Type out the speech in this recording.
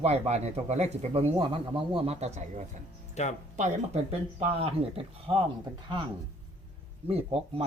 ไว้บาดนี้ตัวก็เลยสิไปเบิ่งงัวมันเอามางัวมาแตาใสว่าซั่น ครับ ไปมันเป็นป่านี่เป็นคลองเป็นทาง มีกกไม้